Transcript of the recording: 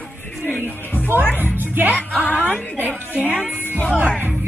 3, 4, get on the dance floor.